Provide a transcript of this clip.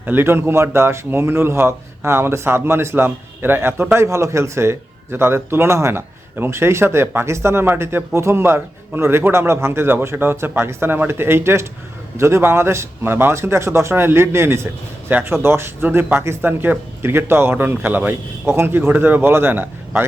লিটন কুমার দাস, মমিনুল হক, হ্যাঁ, আমাদের সাদমান ইসলাম, এরা এতটাই ভালো খেলছে যে তাদের তুলনা হয় না। এবং সেই সাথে পাকিস্তানের মাটিতে প্রথমবার কোনো রেকর্ড আমরা ভাঙতে যাব, সেটা হচ্ছে পাকিস্তানের মাটিতে এই টেস্ট যদি বাংলাদেশ, মানে বাংলাদেশ কিন্তু 110 রানের লিড নিয়ে নিছে, সে 110 যদি পাকিস্তানকে, ক্রিকেট তো অঘটন খেলা ভাই, কখন কি ঘটে যাবে বলা যায় না।